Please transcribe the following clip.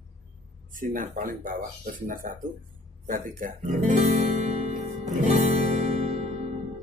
Sinar paling bawah atau sinar 1, fret 3.